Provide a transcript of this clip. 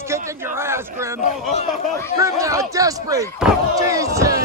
Kicking your ass, Grim. Grim now desperate. Jesus.